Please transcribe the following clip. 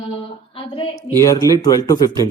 ಆದ್ರೆ Yearly 12 to 15.